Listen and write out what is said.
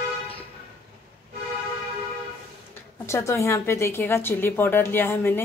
अच्छा, तो यहाँ पे देखिएगा चिल्ली पाउडर लिया है मैंने।